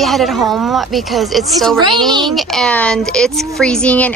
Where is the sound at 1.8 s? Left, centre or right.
Centre.